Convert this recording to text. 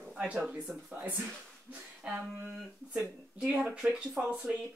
I totally sympathize. So do you have a trick to fall asleep?